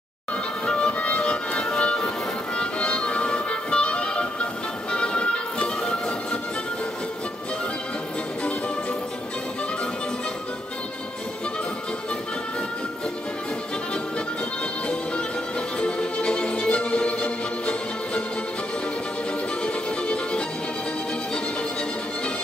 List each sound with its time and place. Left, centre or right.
0.7 s music: left
15.8 s music: left
19.6 s music: left